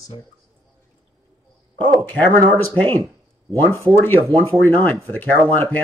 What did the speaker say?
Sick. Oh, Cameron Artis Payne, 140 of 149 for the Carolina Panthers.